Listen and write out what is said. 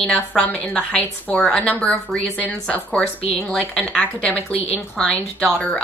From In the Heights for a number of reasons, of course being like an academically inclined daughter